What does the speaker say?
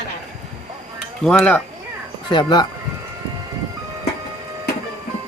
นัวแล้ว แซ่บละ